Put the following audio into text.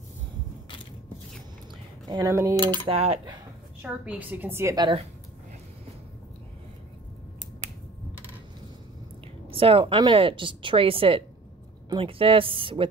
And I'm going to use that Sharpie so you can see it better. So I'm going to just trace it like this with